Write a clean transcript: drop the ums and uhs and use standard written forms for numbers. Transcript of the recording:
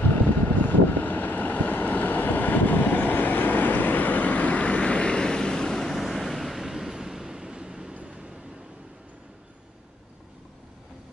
(no speech)